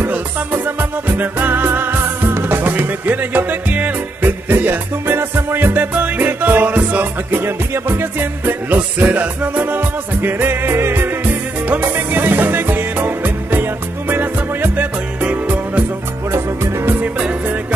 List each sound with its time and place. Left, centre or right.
0.7 s music: right